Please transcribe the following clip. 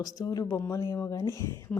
వస్తువులు బొమ్మలు ఏమో కానీ.